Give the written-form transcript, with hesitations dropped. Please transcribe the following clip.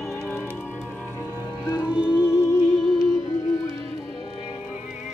Другу.